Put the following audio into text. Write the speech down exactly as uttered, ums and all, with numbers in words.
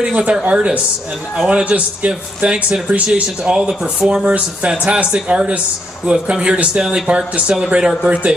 With our artists, and I want to just give thanks and appreciation to all the performers and fantastic artists who have come here to Stanley Park to celebrate our birthday.